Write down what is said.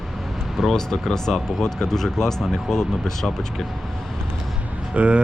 Просто краса, погодка дуже класна, не холодно, без шапочки.